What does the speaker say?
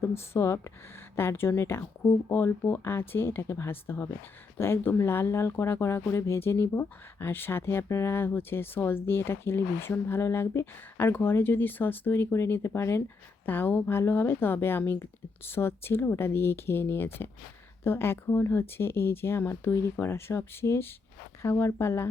Soft, তার জন্য এটা খুব অল্প আঁচে এটাকে ভাজতে হবে। তো একদম লাল লাল কড়া কড়া করে ভেজে নিব। আর সাথে আপনারা হচ্ছে সস দিয়ে এটা খেলে ভীষণ ভালো লাগবে। আর ঘরে যদি সস তৈরি করে নিতে পারেন তাও ভালো হবে, তবে আমি সস ছিল ওটা দিয়েই খেয়ে নিয়েছে। তো এখন হচ্ছে এই যে আমার তৈরি করা সব শেষ, খাওয়ার পালা।